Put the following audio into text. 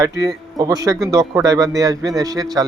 গাড়িটি অবশ্যই একজন দক্ষ ড্রাইভার নিয়ে আসবেন, এসে চালিয়ে।